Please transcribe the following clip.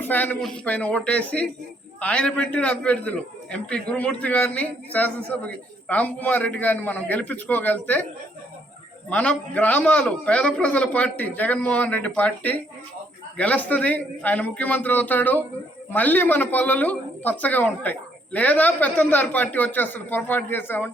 Fan గుర్తు పైన ఓటేసి ఆయన పెట్టిన అభ్యర్థులు ఎంపీ గురుమూర్తి గారిని, శాసనసభకి రామ్ కుమార్ రెడ్డి గారిని మనం గెలిపించుకోగలిగితే మన గ్రామాలు పేద ప్రజల పార్టీ జగన్మోహన్ రెడ్డి పార్టీ గెలుస్తుంది, ఆయన ముఖ్యమంత్రి అవుతాడు. మళ్ళీ మన పల్లెలు పచ్చగా ఉంటాయి. లేదా పెత్తందారి పార్టీ వచ్చేస్తుంది పొరపాటు చేసామంటే.